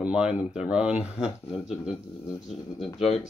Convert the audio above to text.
Remind of their own. The jokes.